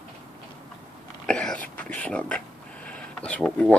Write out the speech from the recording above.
Yeah, it's pretty snug. That's what we want.